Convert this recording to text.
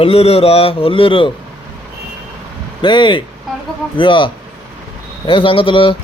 వల్లూరు రా, వల్లూరు. రే ఇదిగో, ఏం సంగతులు?